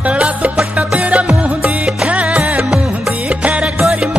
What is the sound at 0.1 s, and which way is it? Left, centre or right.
Music, centre.